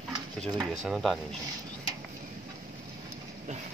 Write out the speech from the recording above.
这就是野生的大年虾。